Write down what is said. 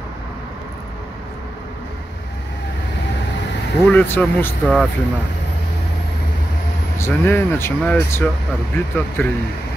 Улица Мустафина. За ней начинается орбита 3.